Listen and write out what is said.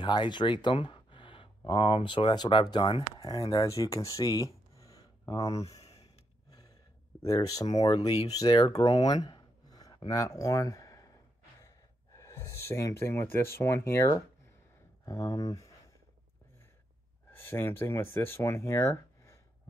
Rehydrate them. So that's what I've done. And as you can see, there's some more leaves there growing on that one. Same thing with this one here. Same thing with this one here.